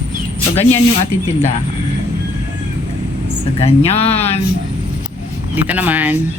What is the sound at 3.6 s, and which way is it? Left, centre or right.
Speech, centre.